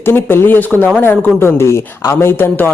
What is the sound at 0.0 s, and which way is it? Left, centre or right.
A man's voice, left.